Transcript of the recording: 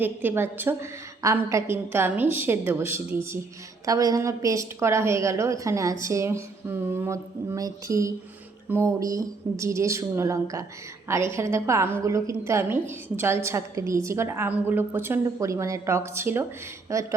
দেখতে পাচ্ছ আমটা কিন্তু আমি সেদ্ধ বসিয়ে দিয়েছি। তারপর এখানে পেস্ট করা হয়ে গেল। এখানে আছে মেথি, মৌরি, জিরে, শুকনো লঙ্কা। আর এখানে দেখো আমগুলো কিন্তু আমি জল ছাঁকতে দিয়েছি, কারণ আমগুলো প্রচণ্ড পরিমাণে টক ছিল। এবার।